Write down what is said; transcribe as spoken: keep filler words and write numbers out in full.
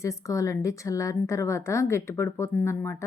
చేసుకోవాలండి. చల్లారిన తర్వాత గట్టి పడిపోతుంది అనమాట.